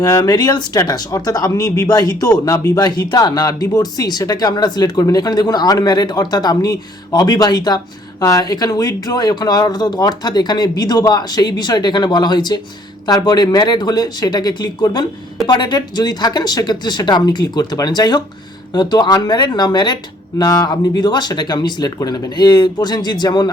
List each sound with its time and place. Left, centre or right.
0.0 s speech: left
2.8 s speech: left
8.2 s speech: left
20.4 s speech: left
21.9 s speech: left